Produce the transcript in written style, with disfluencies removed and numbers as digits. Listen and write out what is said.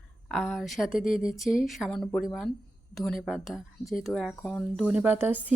আর সাথে দিয়ে দিচ্ছি সামান্য পরিমাণ ধনে পাতা, যেহেতু এখন ধনে পাতার।